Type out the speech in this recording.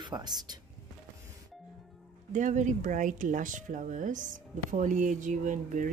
Fast. They are very bright, lush flowers. The foliage even very